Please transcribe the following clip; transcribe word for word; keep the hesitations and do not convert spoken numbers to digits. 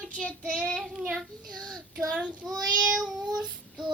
Чотирня, чон.